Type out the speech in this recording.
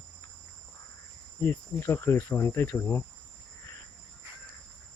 นี่ก็คือโซนใต้ถุน